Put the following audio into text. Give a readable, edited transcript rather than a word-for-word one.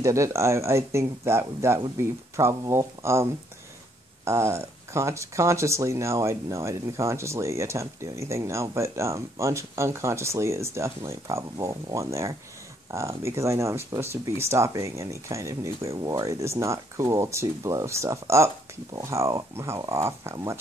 Did it. I think that that would be probable. Consciously, no, I didn't consciously attempt to do anything, no, but unconsciously is definitely a probable one there, because I know I'm supposed to be stopping any kind of nuclear war. It is not cool to blow stuff up, people, how much.